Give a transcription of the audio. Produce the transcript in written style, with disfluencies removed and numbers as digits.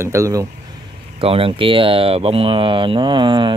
Tư luôn. Còn đằng kia bông nó.